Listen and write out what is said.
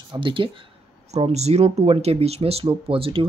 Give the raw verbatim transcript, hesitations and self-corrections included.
अब देखिए from zero to one के बीच में स्लोप पॉजिटिव।